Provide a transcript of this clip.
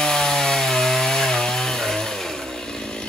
(no speech)